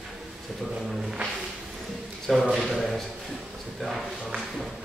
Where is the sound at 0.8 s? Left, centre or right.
Centre.